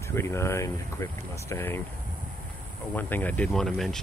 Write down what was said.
289 equipped Mustang. But one thing I did want to mention.